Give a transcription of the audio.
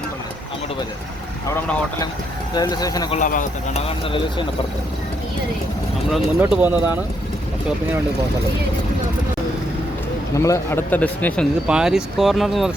അങ്ങോട്ട് പോയത്. അവിടെ നമ്മുടെ ഹോട്ടലും റെയിൽവേ സ്റ്റേഷനൊക്കെ ഉള്ള ഭാഗത്തുണ്ട്. കാണുന്ന റെയിൽവേ സ്റ്റേഷൻ അപ്പുറത്ത്. നമ്മൾ മുന്നോട്ട് പോകുന്നതാണ് ഷോപ്പിങ്ങിന് വേണ്ടി പോകുന്ന സ്ഥലം. നമ്മൾ അടുത്ത ഡെസ്റ്റിനേഷൻ ഇത് പാരീസ് കോർണർ എന്ന് പറഞ്ഞ.